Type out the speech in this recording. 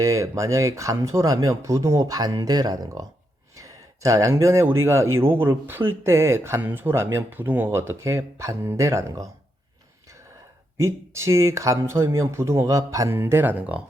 만약에 감소라면 부등호 반대라는 거. 자, 양변에 우리가 이 로그를 풀 때 감소라면 부등호가 어떻게? 반대라는 거. 밑이 감소이면 부등호가 반대라는 거.